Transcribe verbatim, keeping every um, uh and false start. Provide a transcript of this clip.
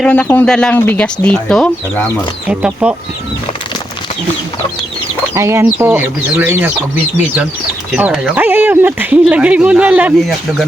Meron akong dalang bigas dito. Ay, salamat. Ito po. Ayan po. Eh, bisag lain niya pagbitbitan. Sila Oh. kayo. Ay, ayaw na tayo. Ilagay mo na lang. Dagan.